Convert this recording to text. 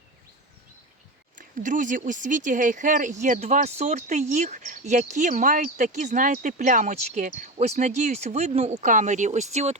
Друзі, у світі гейхер є два сорти їх, які мають такі, знаєте, плямочки. Ось, надіюсь, видно у камері ось ці от.